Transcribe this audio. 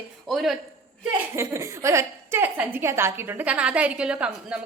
ഒരൊറ്റ സഞ്ചിക്കകത്താക്കിയിട്ടുണ്ട്. കാരണം അതായിരിക്കുമല്ലോ നമുക്ക്.